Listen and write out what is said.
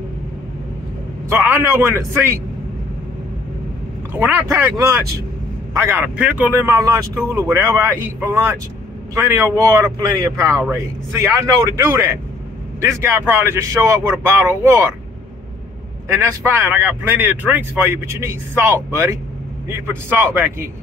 So I know when, see, when I pack lunch, I got a pickle in my lunch cooler, whatever I eat for lunch, plenty of water, plenty of Powerade. See, I know to do that. This guy probably just show up with a bottle of water. And that's fine. I got plenty of drinks for you, but you need salt, buddy. You need to put the salt back in.